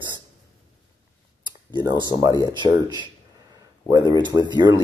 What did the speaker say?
You know, somebody at church, whether it's with your